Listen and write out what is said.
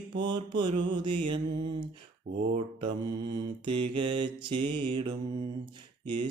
പോർ പൊരുതിയൻ ഓട്ടം തികച്ചിടും.